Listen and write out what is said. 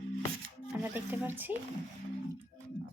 আমরা দেখতে পাচ্ছি।